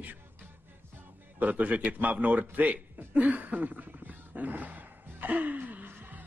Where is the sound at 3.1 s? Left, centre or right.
Right.